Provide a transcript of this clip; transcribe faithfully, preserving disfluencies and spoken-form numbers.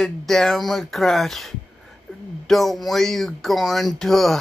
The Democrats don't want you going to a